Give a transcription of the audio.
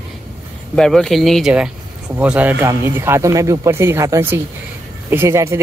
Bat ball खेलने की जगह है, बहुत सारा ड्राम। ये दिखाता हूँ मैं भी ऊपर से दिखाता हूँ, इसी साइड से।